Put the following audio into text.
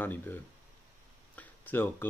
里的这首歌。